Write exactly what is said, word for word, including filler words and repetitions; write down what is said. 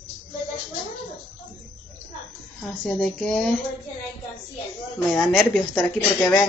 Así de que me da nervios estar aquí porque vean.